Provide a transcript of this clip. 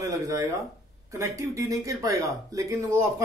लग जाएगा, कनेक्टिविटी नहीं कर पाएगा, लेकिन वो आपका।